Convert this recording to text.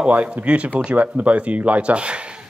Wait for the beautiful duet from the both of you later.